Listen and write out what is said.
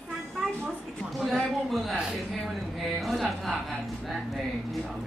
กูจะให้พวกมึงอ่ะเขียนเพลงมาหนึ่งเพลงแล้วจับฉลากกันและเพลงที่เอา